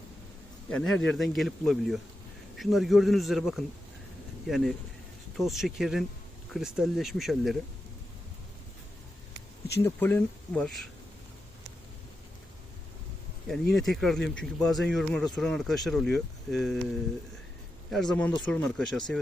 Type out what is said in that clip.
Yani her yerden gelip bulabiliyor. Şunları gördüğünüz üzere bakın. Yani toz şekerin kristalleşmiş halleri. İçinde polen var. Yani yine tekrarlayayım çünkü bazen yorumlara soran arkadaşlar oluyor. Her zaman da sorun arkadaşlar. Seve.